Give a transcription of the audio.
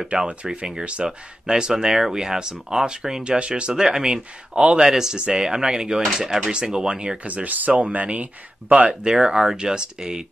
Down with three fingers. So nice one there. We have some off-screen gestures. So there, I mean, all that is to say, I'm not going to go into every single one here because there's so many, but there are just a